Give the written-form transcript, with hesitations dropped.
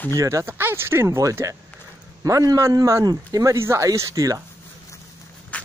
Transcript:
Mir das Eis stehlen wollte. Mann, Mann, Mann, immer diese Eisstehler.